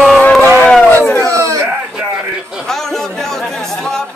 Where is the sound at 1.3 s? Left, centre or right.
Right.